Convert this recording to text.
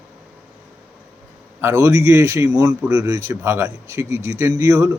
আর ওদিকে সেই মন পড়ে রয়েছে ভাগাড়ে। সে কি জিতেন্দ্রীয় হলো?